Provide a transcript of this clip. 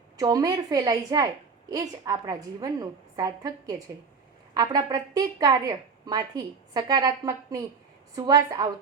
ચોમેર ફેલાઈ જાય એ જ આપણા જીવનનું સાર્થક્ય છે. આપણા પ્રત્યેક કાર્યમાંથી સકારાત્મકની સુવાસ આવતો.